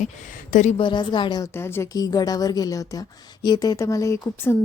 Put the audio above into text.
तरी बऱ्याच गाड्या होत्या ज्या की गडावर गेल्या होत्या. येता येता मला हे खूप सुंदर.